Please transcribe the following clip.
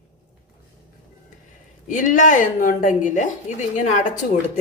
ഇല്ല എന്നുണ്ടെങ്കിൽ ഇതിങ്ങനെ അടച്ചു കൊടുത്ത്.